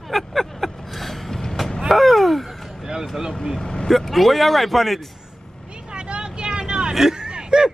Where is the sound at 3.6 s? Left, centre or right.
Left.